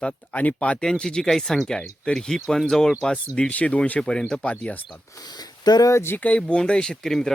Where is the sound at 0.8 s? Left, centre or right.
Centre.